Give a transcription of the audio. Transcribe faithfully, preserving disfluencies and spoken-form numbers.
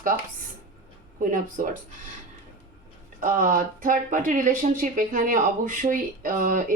Cups, Queen of Swords. Third party relationship এখানে অবশ্যই।